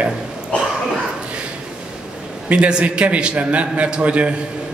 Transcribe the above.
Mindez még kevés lenne, mert hogy